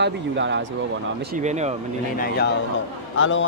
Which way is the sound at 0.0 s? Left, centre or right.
Right.